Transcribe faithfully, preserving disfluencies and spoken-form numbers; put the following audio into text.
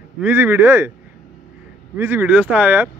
Music video है, music video जस्तो आयो यार।